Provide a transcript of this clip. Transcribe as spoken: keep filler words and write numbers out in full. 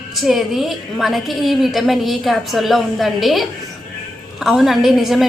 ఇచ్చేది మనకి ఈ విటమిన్ ఈ క్యాప్సూల్లో ఉందండి. అవునండి, నిజమే.